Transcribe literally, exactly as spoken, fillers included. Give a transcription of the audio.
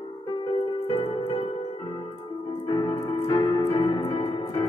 (no speech)